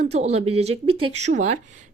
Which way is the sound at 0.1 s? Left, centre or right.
Right.